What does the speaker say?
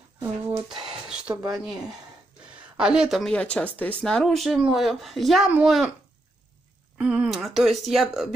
Вот, чтобы они... А летом я часто и снаружи мою. Я мою, то есть я